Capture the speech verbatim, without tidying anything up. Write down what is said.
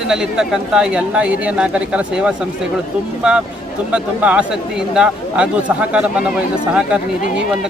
ನಲ್ಲಿರ್ತಕ್ಕಂಥ ಎಲ್ಲ ಹಿರಿಯ ನಾಗರಿಕರ ಸೇವಾ ಸಂಸ್ಥೆಗಳು ತುಂಬ ತುಂಬ ತುಂಬ ಆಸಕ್ತಿಯಿಂದ ಹಾಗೂ ಸಹಕಾರ ಮನೋಭಾವದಿಂದ ಸಹಕಾರ ನೀಡಿ ಈ ಒಂದು.